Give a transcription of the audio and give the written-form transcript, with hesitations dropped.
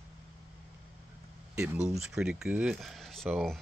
It moves pretty good. So